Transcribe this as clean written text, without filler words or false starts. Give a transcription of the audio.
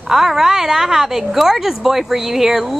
All right, I have a gorgeous boy for you here.